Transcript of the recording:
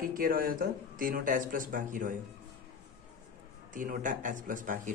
के रह्यो त? तीनवटा H plus बाँकी रह्यो, तीनवटा H plus बाँकी।